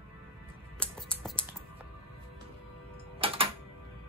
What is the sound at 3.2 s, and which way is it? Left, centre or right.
Music, centre.